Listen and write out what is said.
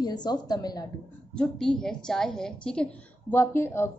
Hills of Tamil Nadu. जो T है, चाय है, ठीक है, वो आपके